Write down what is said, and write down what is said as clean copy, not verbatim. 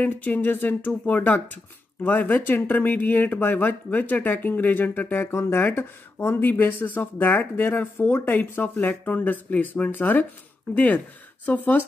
Changes into product, by which intermediate, by which attacking reagent attack on that. On the basis of that, there are four types of electron displacements are there. So first